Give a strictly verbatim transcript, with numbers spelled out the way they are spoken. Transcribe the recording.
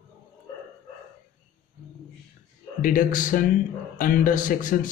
Deduction under section.